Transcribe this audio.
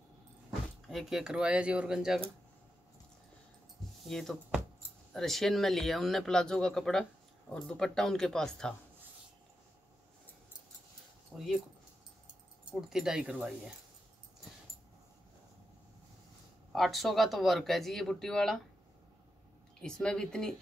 एक ये करवाया जी ऑर्गेंजा का, ये तो रशियन में लिया उनने प्लाजो का कपड़ा, और दुपट्टा उनके पास था। और ये कुर्ती डाई करवाई है। 800 का तो वर्क है जी ये बुट्टी वाला। इसमें भी इतनी।